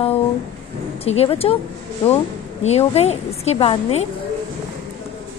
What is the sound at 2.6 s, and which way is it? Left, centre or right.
A woman's voice, left.